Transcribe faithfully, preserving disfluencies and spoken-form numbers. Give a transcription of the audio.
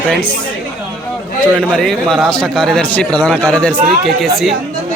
Friends చూడండి, మరి మా రాష్ట్ర కార్యదర్శి, ప్రధాన కార్యదర్శి కేకేసి.